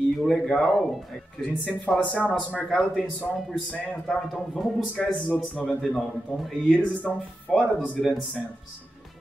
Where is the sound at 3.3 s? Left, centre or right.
Centre.